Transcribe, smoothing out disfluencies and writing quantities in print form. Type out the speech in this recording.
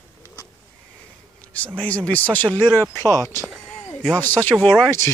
It's amazing, with such a little plot, you have such a variety.